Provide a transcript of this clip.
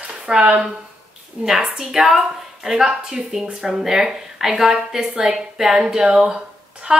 From Nasty Gal, and I got two things from there. I got this like bandeau top.